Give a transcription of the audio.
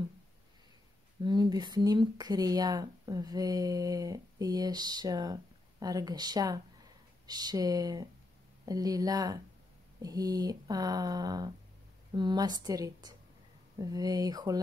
מבפנים קריאה ויש הרגשה שלילה היא המאסטרית ויכולה.